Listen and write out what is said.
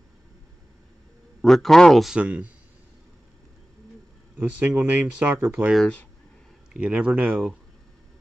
Richarlison. Those single-name soccer players, you never know.